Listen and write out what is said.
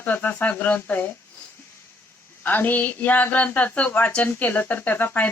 महत्वाचा असा ग्रंथ आहे आणि या ग्रंथाचं वाचन केलं तर त्याचा फायदा.